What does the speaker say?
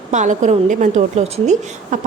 పాలకూర ఉండే మన తోటలో వచ్చింది. ఆ.